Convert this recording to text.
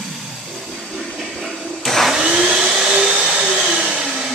(no speech)